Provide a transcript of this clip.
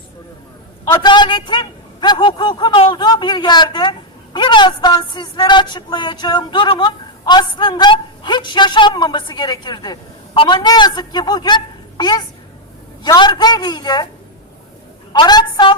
Adaletin ve hukukun olduğu bir yerde birazdan sizlere açıklayacağım durumun aslında hiç yaşanmaması gerekirdi. Ama ne yazık ki bugün biz yargı eliyle araç.